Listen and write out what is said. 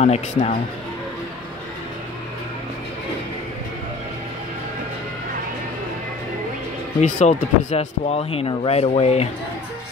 Now. We sold the possessed wall hanger right away.